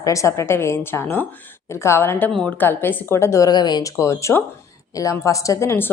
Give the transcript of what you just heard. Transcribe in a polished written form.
సపరేటే వేయించాను. మీరు కావాలంటే మూడు కలిపేసి కూడా దూరగా వేయించుకోవచ్చు. ఇలా ఫస్ట్ అయితే నేను.